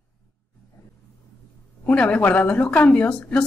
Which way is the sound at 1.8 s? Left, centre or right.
Centre.